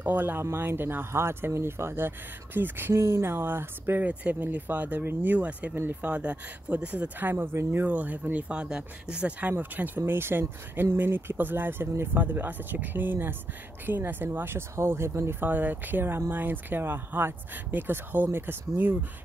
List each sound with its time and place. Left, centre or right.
0.0 s speech: right
4.1 s speech: right
7.8 s speech: right
9.5 s speech: right
15.4 s speech: right